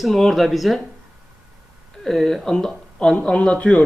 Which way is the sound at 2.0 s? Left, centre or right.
Centre.